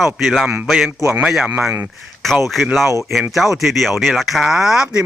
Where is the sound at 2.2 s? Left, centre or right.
Centre.